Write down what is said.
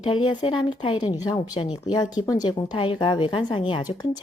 이탈리아 세라믹 타일은 유상 옵션이고요. 기본 제공 타일과 외관상에 아주 큰